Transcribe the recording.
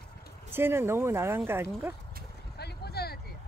쟤는 너무 나간 거 아닌가? 빨리 꽂아야지.